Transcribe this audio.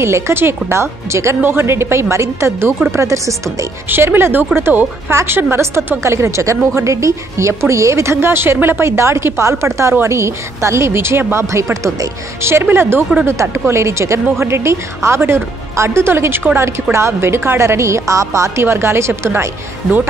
లెక్క చేయకుండా జగన్మోహన్ రెడ్డిపై మరింత దూకుడు ప్రదర్శిస్తుంది. షర్మిల దూకుడుతో ఫ్యాక్షన్ మనస్తత్వం కలిగిన జగన్మోహన్ రెడ్డి ఎప్పుడు ఏ విధంగా షర్మిలపై దాడికి పాల్పడతారో అని తల్లి విజయమ్మ భయపడుతుంది. షర్మిల దూకుడును తట్టుకోలేని జగన్మోహన్ రెడ్డి ఆమెను అడ్డు తొలగించుకోవడానికి కూడా వెనుకాడరని ఆ పార్టీ వర్గాలే చెప్తున్నాయి.